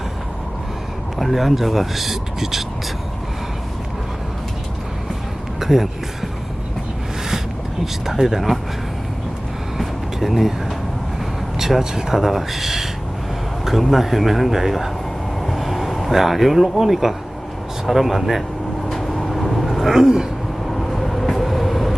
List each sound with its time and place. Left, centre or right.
1.2 s speech: centre
5.5 s a sound: centre
8.0 s speech: centre
9.7 s vehicle: centre
11.8 s speech: centre
13.9 s speech: centre
18.9 s vehicle: centre
19.9 s a sound: centre
20.7 s vehicle: centre